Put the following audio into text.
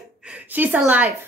She's alive.